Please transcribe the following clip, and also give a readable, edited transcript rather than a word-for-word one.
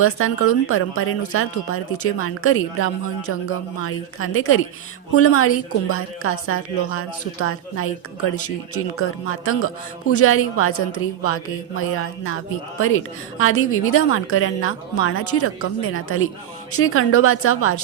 देवस्थानकडून परंपरेनुसार धुपारतीचे मानकरी ब्राह्मण, जंगम, माळी, खांदेकरी, फुलमाळी, कुंभार, कासार, लोहार, सुतार, नाईक, गडशी, जिनकर, मातंग, पुजारी, वाजंत्री, वाघे, मैराळ, नाभिक, परीट आदी विविध मानकऱ्यांना मानाची रक्कम देण्यात आली. श्री खंडोबाचा वार्षिक.